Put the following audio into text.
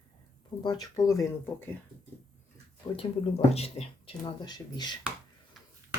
Побачу половину поки. Потім буду бачити, чи треба ще більше.